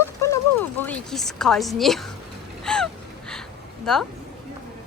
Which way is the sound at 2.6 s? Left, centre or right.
Centre.